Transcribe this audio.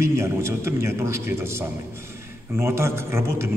Меня носит, вот это меня трошки этот самый. Ну а так работы.